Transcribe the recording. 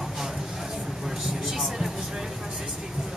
She said it was right across the street from.